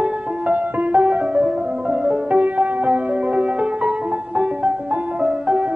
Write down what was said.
(no speech)